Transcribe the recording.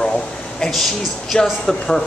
And she's just the perfect.